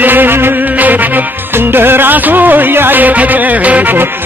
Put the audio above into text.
እንደ ራሱ እያየ ተጨንቆ።